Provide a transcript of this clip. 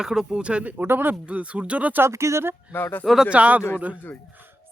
এখনো পৌঁছায়নি। ওটা মানে সূর্য না চাঁদ কি জানে? না, ওটা চাঁদ মনে হয়। সূর্যই।